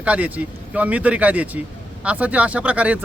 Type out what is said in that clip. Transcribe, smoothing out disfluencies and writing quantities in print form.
का द्यायची किंवा मी तरी काय द्यायची, असं ते अशा प्रकारे.